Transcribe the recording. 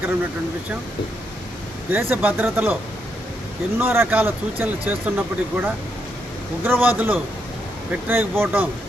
ఉన్నటువంటి విషయం. దేశ భద్రతలో ఎన్నో రకాల సూచనలు చేస్తున్నప్పటికీ కూడా ఉగ్రవాదులు పెట్టలేకపోవటం.